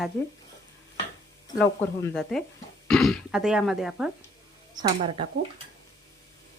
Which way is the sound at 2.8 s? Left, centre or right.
Centre.